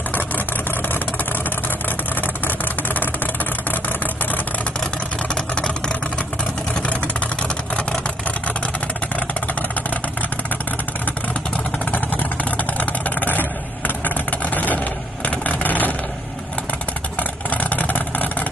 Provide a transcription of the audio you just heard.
(no speech)